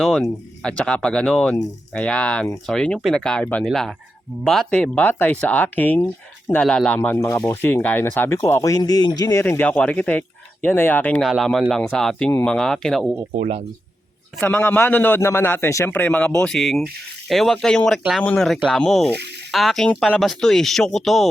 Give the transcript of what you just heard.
At saka pa ganon. Ayan. So, yun yung pinagkaiba nila. Batay sa aking nalalaman, mga bossing. Kaya nasabi ko, ako hindi engineer, hindi ako architect. Yan ay aking nalaman lang sa ating mga kinauukulan. Sa mga manonood naman natin, syempre mga bossing, eh huwag kayong reklamo ng reklamo. Aking palabas to eh, show ko to.